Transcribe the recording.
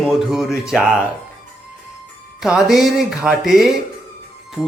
মধুর চাক। তাদের ঘাটে।